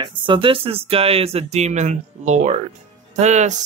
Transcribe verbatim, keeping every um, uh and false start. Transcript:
So this is guy is a demon lord. Let us